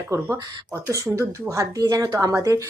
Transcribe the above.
করব। কত সুন্দর দু হাত দিয়ে জানো তো আমাদের।